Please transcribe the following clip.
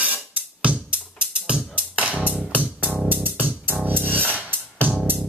(no speech)